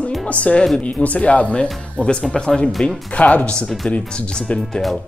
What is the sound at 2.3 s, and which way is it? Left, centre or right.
Speech, centre.